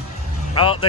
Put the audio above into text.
Oh,